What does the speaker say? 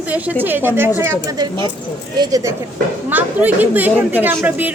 এসেছে, এই যে দেখাই আপনাদেরকে, এই যে দেখেন মাত্রই কিন্তু এখান থেকে আমরা বের।